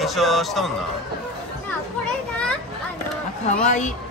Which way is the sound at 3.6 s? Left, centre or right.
Left.